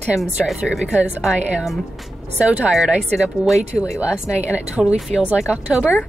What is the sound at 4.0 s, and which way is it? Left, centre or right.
Speech, right.